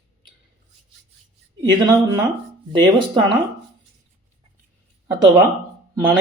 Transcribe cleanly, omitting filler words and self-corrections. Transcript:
ಇದನ್ನು ದೇವಸ್ಥಾನ ಅಥವಾ ಮನೆ.